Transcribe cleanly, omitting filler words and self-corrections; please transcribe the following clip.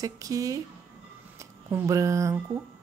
Aqui, com branco.